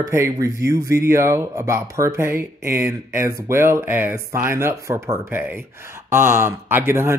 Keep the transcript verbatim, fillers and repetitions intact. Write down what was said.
Perpay review video about Perpay and as well as sign up for Perpay. Um, I get a hundred.